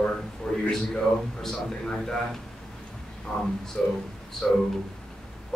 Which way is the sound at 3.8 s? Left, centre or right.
Centre.